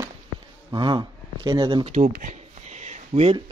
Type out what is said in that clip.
ها كاين هذا مكتوب ويل.